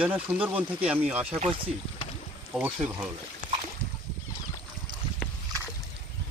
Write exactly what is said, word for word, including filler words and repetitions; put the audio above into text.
সুন্দরবন থেকে আমি আশা করছি অবশ্যই ভালো লাগে।